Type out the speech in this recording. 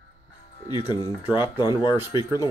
You can drop the underwater speaker in the